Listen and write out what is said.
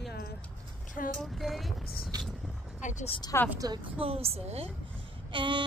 Cattle gate. I just have to close it. And